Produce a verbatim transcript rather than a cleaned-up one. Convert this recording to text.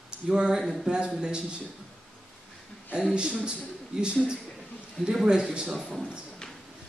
You are in a bad relationship. And you should, you should liberate yourself from it.